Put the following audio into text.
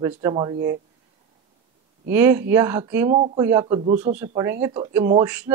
Wisdom और ये या हकीमों को या दूसरों से पढ़ेंगे तो इमोशनल।